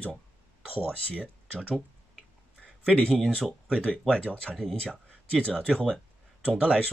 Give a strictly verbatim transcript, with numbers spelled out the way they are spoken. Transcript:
种妥协折中。非理性因素会对外交产生影响。记者最后问：总的来说。